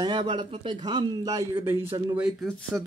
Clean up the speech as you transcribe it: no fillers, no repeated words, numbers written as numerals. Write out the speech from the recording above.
यहाँबाट तपाईँ घाम लागेको देखिसक्नु भएको छ।